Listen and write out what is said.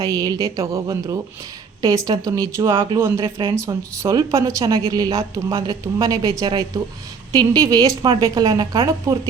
ಹೇಳ್ದೆ ತೊಗೊಬಂದರು. ಟೇಸ್ಟ್ ಅಂತೂ ನಿಜವಾಗ್ಲೂ ಅಂದರೆ ಫ್ರೆಂಡ್ಸ್, ಒಂದು ಸ್ವಲ್ಪನೂ ಚೆನ್ನಾಗಿರಲಿಲ್ಲ. ತುಂಬ ಅಂದರೆ ತುಂಬಾ ಬೇಜಾರಾಯಿತು. ತಿಂಡಿ ವೇಸ್ಟ್ ಮಾಡಬೇಕಲ್ಲ ಅನ್ನೋ ಕಾರಣಕ್ಕೆ ಪೂರ್ತಿ.